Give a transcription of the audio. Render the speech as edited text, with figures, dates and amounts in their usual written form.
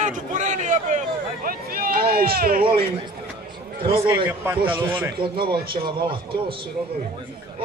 Aj što volim rogove ko što su kod Novalčeva vala, to su rogovi.